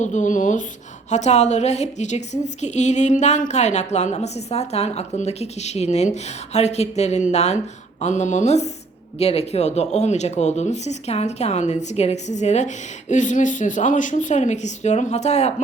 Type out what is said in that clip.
Olduğunuz hataları hep diyeceksiniz ki iyiliğimden kaynaklandı. Ama siz zaten aklımdaki kişinin hareketlerinden anlamanız gerekiyordu. Olmayacak olduğunu siz kendi kendinizi gereksiz yere üzmüşsünüz. Ama şunu söylemek istiyorum. Hata yapmak